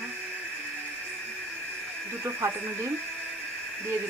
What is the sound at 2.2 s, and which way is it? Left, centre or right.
Speech, right.